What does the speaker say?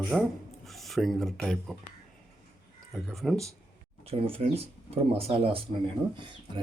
Finger type. Okay friends, చూడండి friends, ఇప్పుడు మసాలా వేస్తున్నాను నేను.